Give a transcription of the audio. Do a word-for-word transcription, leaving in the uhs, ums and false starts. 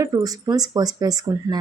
Two spoons పసుపు వేసుకుంటున్నాను.